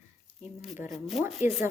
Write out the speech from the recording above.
І ми беремо і